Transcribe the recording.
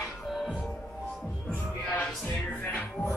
Which one do you have, the standard Phantom 4?